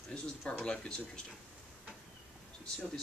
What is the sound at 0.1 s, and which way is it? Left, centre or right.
Speech, centre.